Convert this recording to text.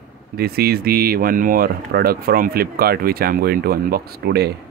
This is the one more product from Flipkart which I am going to unbox today.